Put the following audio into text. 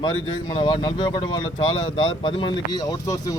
మరి మన 41 వాళ్ళ చాలా దాదాపు 10 మందికి అవుట్ సోర్సింగ్.